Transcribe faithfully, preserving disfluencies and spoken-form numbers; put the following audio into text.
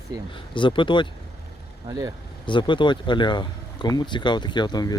Сім. Запитувати? Олег. Запитувати Олега. Кому цікавий такий автомобіль.